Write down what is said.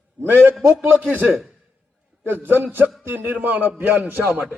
મેં એક બુક લખી છે કે જનશક્તિ નિર્માણ અભિયાન શા માટે.